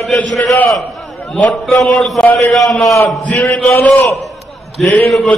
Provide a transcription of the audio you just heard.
అధ్యక్షుడిగా మొట్టమొదటిసారిగా నా జీవితంలో జైలుకు.